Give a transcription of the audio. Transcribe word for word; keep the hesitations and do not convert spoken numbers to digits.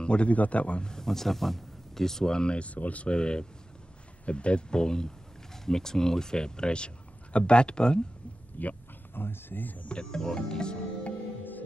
What have you got that one? What's that one? This one is also a, a bat bone mixing with a pressure. A bat bone? Yeah. Oh, I see. A bat bone, this one.